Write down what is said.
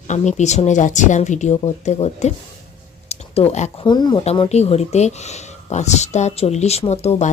আমি পিছনে যাচ্ছিলাম ভিডিও করতে করতে। তো এখন মোটামুটি ঘড়িতে 5:40 মতো।